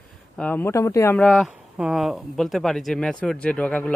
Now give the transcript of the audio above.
মোটামুটি আমরা বলতে পারি যে ম্যাচিওর যে ডগাগুলো।